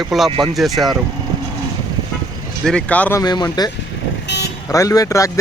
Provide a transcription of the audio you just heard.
వైపులా బంద్ చేశారు. దీనికి కారణం ఏమంటే రైల్వే ట్రాక్.